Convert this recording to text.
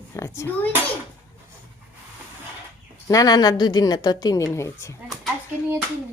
আচ্ছা, না না না, 2 দিন না তো 3 দিন হয়েছে। আজকে নিয়ে 3।